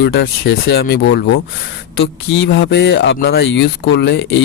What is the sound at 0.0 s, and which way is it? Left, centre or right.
Speech, left.